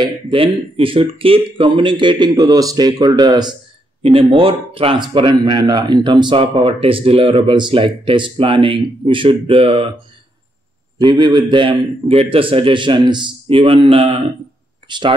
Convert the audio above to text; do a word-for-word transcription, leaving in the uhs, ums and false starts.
Then you should keep communicating to those stakeholders in a more transparent manner in terms of our test deliverables like test planning. We should uh, review with them, get the suggestions, even uh, start.